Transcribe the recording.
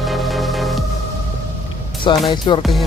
Sana ay swertehin.